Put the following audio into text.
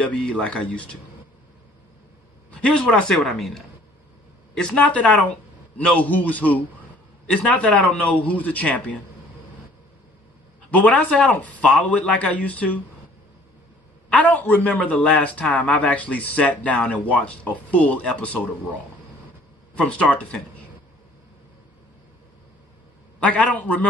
WWE like I used to. Here's what I say what I mean now. It's not that I don't know who's who. It's not that I don't know who's the champion. But when I say I don't follow it like I used to, I don't remember the last time I've actually sat down and watched a full episode of Raw from start to finish. Like, I don't remember.